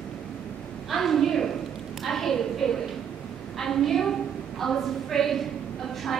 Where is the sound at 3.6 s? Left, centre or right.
Centre.